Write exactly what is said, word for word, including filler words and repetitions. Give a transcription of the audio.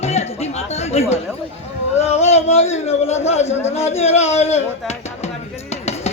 જતી માતા આવી. હવે મારી નવલખા સંતના દેરા.